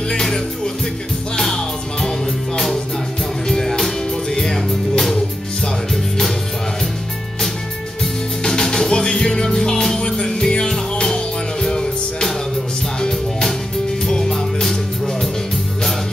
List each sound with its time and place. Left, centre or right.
0.1 s music: centre
1.4 s music: centre
8.5 s music: centre
14.0 s music: centre